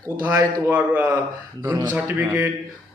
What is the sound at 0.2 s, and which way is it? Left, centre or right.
Speech, right.